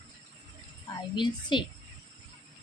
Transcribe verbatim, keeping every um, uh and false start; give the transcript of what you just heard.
I will say.